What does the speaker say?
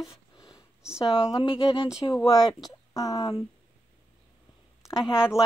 So let me get into what I had last.